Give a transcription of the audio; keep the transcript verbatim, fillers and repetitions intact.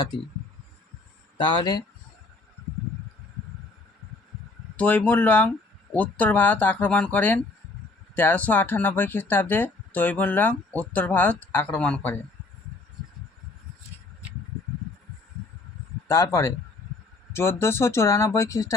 তাহলে তৈমুর লং উত্তর ভারত আক্রমণ করেন তেরোশো আটানব্বই খ্রিস্টাব্দে। তৈমুর লং উত্তর ভারত আক্রমণ করেন। তারপরে চোদ্দোশো চুরানব্বই খ্রিস্টাব্দে।